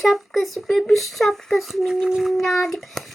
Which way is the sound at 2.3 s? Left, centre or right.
Centre.